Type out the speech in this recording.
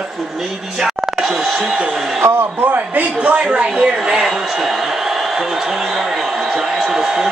With maybe Oh boy, big play right here, man. First down from the 20-yard line. The Giants with a